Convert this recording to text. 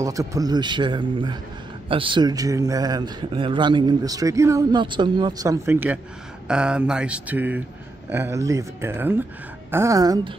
A lot of pollution, surging and running in the street. You know, not something nice to live in. And